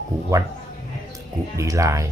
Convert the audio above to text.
กุวัด กุดีลาย